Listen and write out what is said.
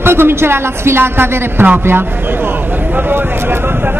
Poi comincerà la sfilata vera e propria.